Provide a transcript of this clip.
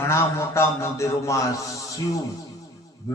ઘણા મોટા મંદિરોમાં શિવ.